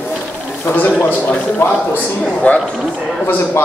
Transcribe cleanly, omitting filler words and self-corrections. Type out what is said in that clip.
Vai fazer quantos, Flávio? 4 ou 5? 4. Vou fazer 4.